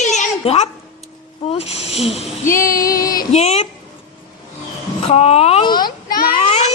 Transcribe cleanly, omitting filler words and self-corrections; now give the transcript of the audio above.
ครับ เย่ หยิบ ของไหน